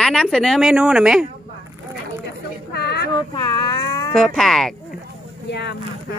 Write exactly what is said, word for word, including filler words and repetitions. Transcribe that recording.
นำเสนอเมนูหน่อยไหม ซุปผัก ซุปผัก ยำค่ะ